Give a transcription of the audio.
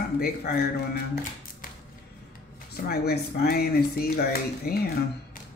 Something backfired on them. Somebody went spying and see, like, damn.